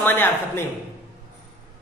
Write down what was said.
सामान्य अर्थात नाही होत.